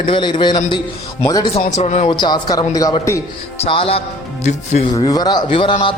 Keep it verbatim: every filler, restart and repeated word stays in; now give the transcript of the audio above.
రెండు వేల ఇరవై ఎనిమిది మొదటి సంవత్సరంలో వచ్చే ఆస్కారం ఉంది. కాబట్టి చాలా వి- వి- వివర వివరణాత్మక.